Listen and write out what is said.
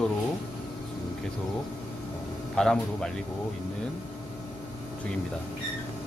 지금 계속 바람으로 말리고 있는 중입니다.